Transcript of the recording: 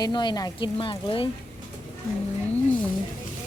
น้อยๆน่ากินมากเลย